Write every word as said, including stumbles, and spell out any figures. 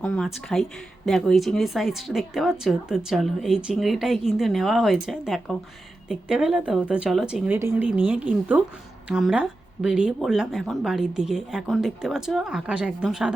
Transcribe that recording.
মাছ খাই। দেখো এই চিংড়ির সাইজটা দেখতে পাচ্ছ তো? চলো এই চিংড়িটাই কিন্তু নেওয়া হয়েছে, দেখো দেখতে পেলে তো? তো চলো চিংড়ি টিংড়ি নিয়ে কিন্তু আমরা বেরিয়ে পড়লাম এখন বাড়ির দিকে। এখন দেখতে পাচ্ছ আকাশ একদম সাদা।